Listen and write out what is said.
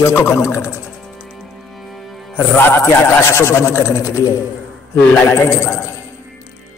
को बंद कर दिया। रात के आकाश को बंद करने के लिए लाइटें जला दी।